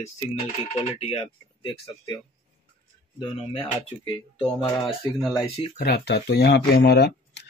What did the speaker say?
Signal की quality आप देख सकते हो, दोनों में आ चुके। तो हमारा सिग्नल आईसी खराब था, तो यहाँ पे हमारा।